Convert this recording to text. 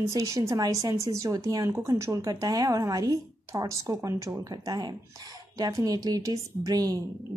Sensations, हमारी senses जो होती हैं उनको कंट्रोल करता है और हमारी थॉट्स को कंट्रोल करता है। Definitely it is brain.